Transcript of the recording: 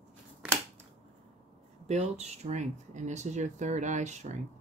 Build strength, and this is your third eye strength.